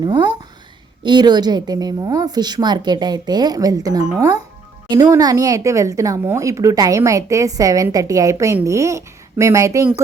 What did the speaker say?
ఈరోజు అయితే మేము ఫిష్ మార్కెట్ అయితే వెళ్తున్నాము. నేను నాని అయితే వెళ్తున్నాము. ఇప్పుడు టైం అయితే 7:30 అయిపోయింది. మేమైతే ఇంకో